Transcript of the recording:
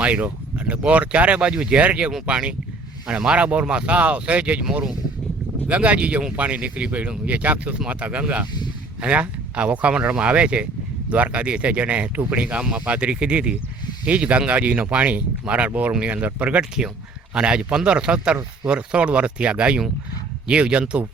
માર્યો એટલે બોર ચારે બાજુ ઝેર જેવું પાણી અને મારા બોરમાં સાવ સહેજ જ મોરું ગંગાજી જેવું પાણી નીકળી પડ્યું. એ ચાક્ષુષ માતા ગંગા હે આ ઓખામંડળમાં આવે છે. દ્વારકાધીશે જેને ટૂંપણી ગામમાં પાદરી કીધી હતી, એ જ ગંગાજીનું પાણી મારા બોરની અંદર પ્રગટ થયું. અને આજે 15, 17 વર્ષ, 16 વર્ષથી આ ગાયું જીવ જંતુ.